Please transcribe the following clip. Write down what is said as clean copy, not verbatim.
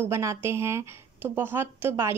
बनाते हैं तो बहुत बारीक।